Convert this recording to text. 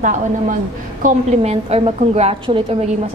Tao na mag-compliment or mag-congratulate or maging